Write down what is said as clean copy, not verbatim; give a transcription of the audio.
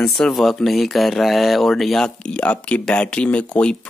sensor work नहीं कर रहा है और या आपकी बैटरी में कोई